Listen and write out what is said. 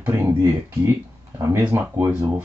Prender aqui, a mesma coisa eu vou